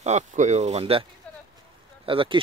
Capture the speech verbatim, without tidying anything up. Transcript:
Akkor jó van, de ez a kis.